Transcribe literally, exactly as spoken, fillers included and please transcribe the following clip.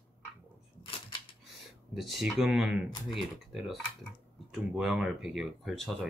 먹을 수 있는데, 근데 지금은 흑이 이렇게 때렸을 때 이쪽 모양을 백이 걸쳐져.